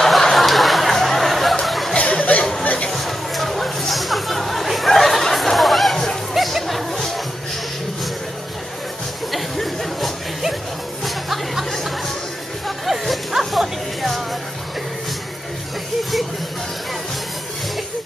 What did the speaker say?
Oh my god.